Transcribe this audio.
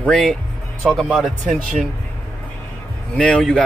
Rant, talking about attention. Now you got